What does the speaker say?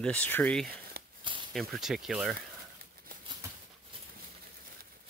This tree in particular.